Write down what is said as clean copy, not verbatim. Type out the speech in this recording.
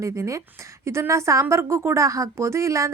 ಇದನ್ನು ಸಾಂಬಾರ್ಗೂ ಕೂಡ ಹಾಕ್ಬೋದು, ಇಲ್ಲಾಂದರೆ.